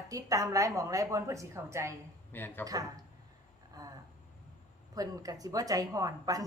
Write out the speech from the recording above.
ติดตามหลายหม่องหลายบ่อนเพิ่นสิเข้าใจ แม่นครับผม ค่ะ เพิ่นก็สิบ่ใจร้อนปาน